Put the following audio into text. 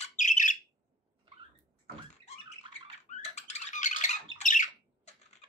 (no speech)